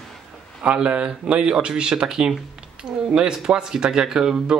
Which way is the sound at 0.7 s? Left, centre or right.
Right.